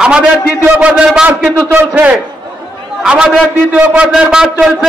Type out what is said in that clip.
আমাদের দ্বিতীয় পর্যায়ের বাস কিন্তু চলছে, আমাদের দ্বিতীয় পর্যায়ের বাস চলছে।